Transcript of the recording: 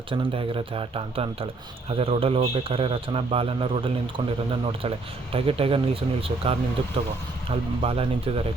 ರಚನಂದೇ ಆಗಿರುತ್ತೆ ಆಟ ಅಂತ ಅಂತಾಳೆ. ಅದೇ ರೋಡಲ್ಲಿ ಹೋಗ್ಬೇಕಾದ್ರೆ ರಚನಾ ಬಾಲನ ರೋಡಲ್ಲಿ ನಿಂತ್ಕೊಂಡಿರೋದನ್ನ ನೋಡ್ತಾಳೆ. ಟೈಗರ್ ಟೈಗರ್, ನಿಲ್ಸು ನಿಲ್ಸು, ಕಾರ್ ನಿಂದಕ್ಕೆ ತಗೋ, ಅಲ್ಲಿ ಬಾಲ ನಿಂತಿದ್ದಾರೆ.